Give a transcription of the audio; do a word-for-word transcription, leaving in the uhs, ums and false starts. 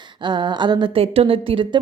അതൊന്ന് തെറ്റൊന്ന് തിരുത്തും.